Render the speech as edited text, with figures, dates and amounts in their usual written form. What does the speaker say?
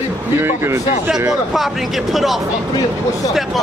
You ain't gonna do shit. Step on the property and get put off. Step on.